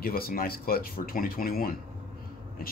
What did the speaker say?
Give us a nice clutch for 2021. And